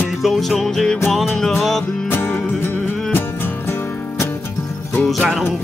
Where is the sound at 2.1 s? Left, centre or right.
Left.